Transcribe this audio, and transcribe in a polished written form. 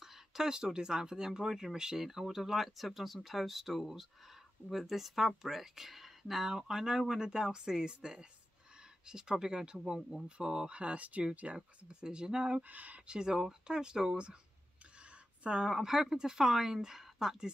toadstool design for the embroidery machine. I would have liked to have done some toadstools with this fabric. Now, I know when Adele sees this, she's probably going to want one for her studio, because obviously, as you know, she's all toadstools. So I'm hoping to find that design.